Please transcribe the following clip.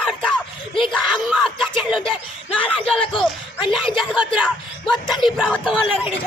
నీకు అమ్మ అక్క చెల్లుంటే నాలాంటి వాళ్ళకు అన్యాయం జరగొద్దురా. మొత్తం నీ ప్రభుత్వం వల్ల.